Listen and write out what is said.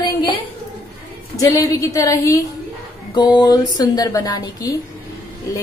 करेंगे जलेबी की तरह ही गोल सुंदर बनाने की।